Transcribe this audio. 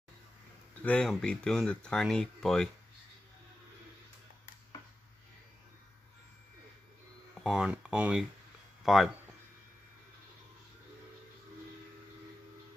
Today I'll be doing the tiny boy on only 5.